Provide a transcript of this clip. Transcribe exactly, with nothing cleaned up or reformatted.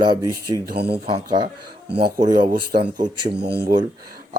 বৃশ্চিক, ধনু ফাঁকা, মকরে অবস্থান করছে মঙ্গল।